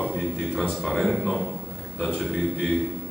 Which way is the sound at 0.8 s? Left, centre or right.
Centre.